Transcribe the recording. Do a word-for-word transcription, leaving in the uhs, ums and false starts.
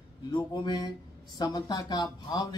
लोगों में समता का भाव।